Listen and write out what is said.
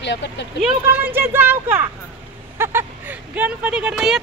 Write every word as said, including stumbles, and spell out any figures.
येऊ का म्हणजे जाऊ का? गणपतीकडनं येत.